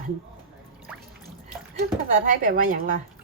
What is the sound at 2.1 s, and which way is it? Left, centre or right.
Speech, centre.